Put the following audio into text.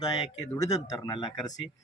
ಸಮುದಾಯಕ್ಕೆ ದುಡಿದಂಥವ್ರನ್ನೆಲ್ಲ ಕರೆಸಿ.